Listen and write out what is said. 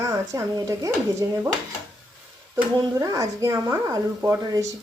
আছে আমি এটাকে ভেজে নেব। তো বন্ধুরা, আজকে আমার আলুর পরোটা রেসিপি।